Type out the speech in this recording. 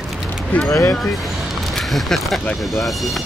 Pete, right here, Pete. Like a glasses.